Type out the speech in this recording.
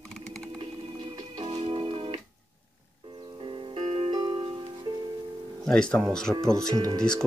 Ahí estamos reproduciendo un disco.